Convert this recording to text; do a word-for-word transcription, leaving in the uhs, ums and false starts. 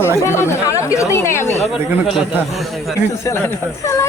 খারাপ কিছু দিই নাই আমি। কোনো কথা।